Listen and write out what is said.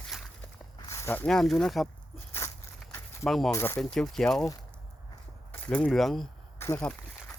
ก็งามอยู่นะครับ บางหมองก็เป็นเขียวๆเหลืองๆนะครับ